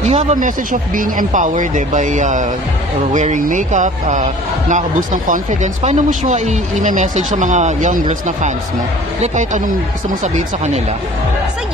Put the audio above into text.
You have a message of being empowered by wearing makeup, nakaka-boost ng confidence. Paano mo siya i-message sa mga young girls na fans mo? Like kahit anong gusto mong sabihin sa kanila? Sa